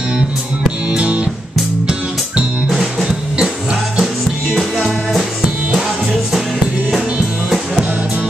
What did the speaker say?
I just realized I just been hypnotized.